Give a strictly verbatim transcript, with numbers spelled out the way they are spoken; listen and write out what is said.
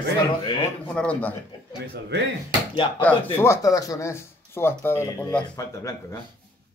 Una, una ronda. Me salvé. Ya, apuesten. Ya, subasta de acciones. Subasta de por las. Eh, falta blanca acá.